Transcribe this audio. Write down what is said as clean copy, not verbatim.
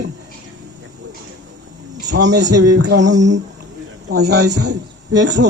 Swami Shri Vivekananda Pasai sai. Vekso.